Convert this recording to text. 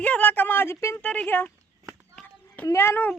घ्या का माझी पिन तरी घ्या. ज्ञानू.